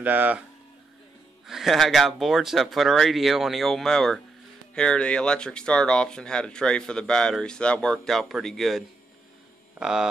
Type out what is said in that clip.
And I got bored, so I put a radio on the old mower. Here, the electric start option had a tray for the battery, so that worked out pretty good.